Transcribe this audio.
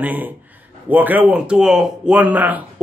Ni wɔkɛɛ wɔmiitao wɔna.